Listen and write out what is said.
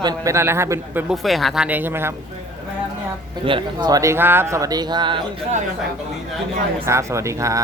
เป็นอะไรฮะเป็นบุฟเฟ่ต์หาทานเองใช่ไหมครับ ไม่ครับเนี่ยครับ เนี่ยสวัสดีครับ สวัสดีครับ กินข้าวยังครับกินข้าว ครับ สวัสดีครับ